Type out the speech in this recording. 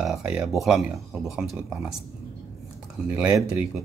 Kayak bohlam ya, kalau bohlam cepat panas. Karena ini LED jadi ikut.